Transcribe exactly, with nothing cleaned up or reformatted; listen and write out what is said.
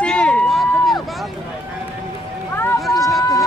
Rob from anybody? How does this have to happen?